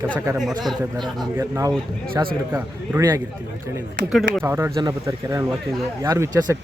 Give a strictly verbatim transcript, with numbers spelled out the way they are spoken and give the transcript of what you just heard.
ಕೆಲಸ ಕಾರ್ಯ ಮಾಡಿಸ್ಕೊಡ್ತಾ ಇದ್ದಾರೆ ನಮಗೆ. ನಾವು ಶಾಸಕರಿಗೆ ಋಣಿಯಾಗಿರ್ತೀವಿ ಅಂತೇಳಿ. ಸಾವಿರಾರು ಜನ ಬರ್ತಾರೆ ಕೆರೆ ವಾಕಿಂಗು. ಯಾರು ಇಚ್ಛಾಶಕ್ತಿ.